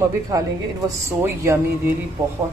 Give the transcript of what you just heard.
अभी खा लेंगे। It was so yummy really, बहुत।